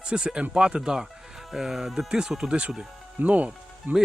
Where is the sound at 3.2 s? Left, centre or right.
Right.